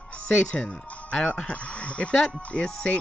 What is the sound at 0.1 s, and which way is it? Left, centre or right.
Speech, left.